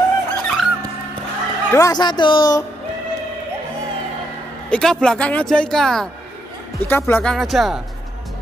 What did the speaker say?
2-1. Ika belakang aja, Ika. Ika belakang aja.